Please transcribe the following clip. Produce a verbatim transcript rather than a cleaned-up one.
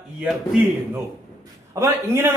Earth ചെയ്യുന്നു. അപ്പൊ ഇങ്ങനെ.